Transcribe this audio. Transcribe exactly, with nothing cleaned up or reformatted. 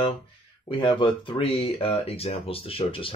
We have uh, three uh, examples to show just how.